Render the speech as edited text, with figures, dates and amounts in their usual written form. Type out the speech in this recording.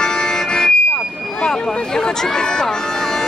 Так, папа, я хочу пивка.